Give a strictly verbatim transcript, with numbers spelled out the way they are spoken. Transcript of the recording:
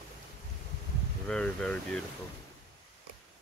Very, very beautiful.